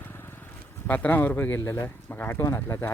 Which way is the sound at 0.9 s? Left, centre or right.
Left.